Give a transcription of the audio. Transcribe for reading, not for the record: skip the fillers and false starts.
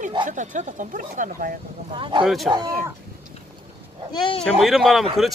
저도 돈 벌 수가 봐요, 그거 뭐. 그렇죠. 예. 제가 뭐 이런 말 하면 그렇지.